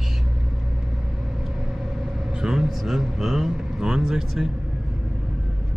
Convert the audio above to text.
5, 69.